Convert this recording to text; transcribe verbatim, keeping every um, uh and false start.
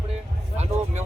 આનો.